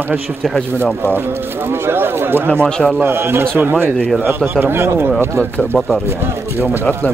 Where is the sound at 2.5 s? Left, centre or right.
Centre.